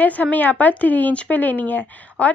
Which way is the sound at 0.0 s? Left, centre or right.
Left.